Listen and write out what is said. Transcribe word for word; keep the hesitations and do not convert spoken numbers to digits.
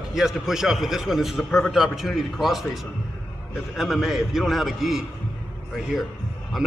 He has to push off with this one. This is a perfect opportunity to cross-face him. If M M A, if you don't have a gi, right here. I'm